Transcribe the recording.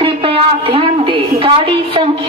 कृपया ध्यान दें, गाड़ी संख्या।